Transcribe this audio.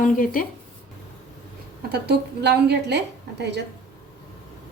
लावून घेते. आता तूप लावून घेतले. आता ह्याच्यात.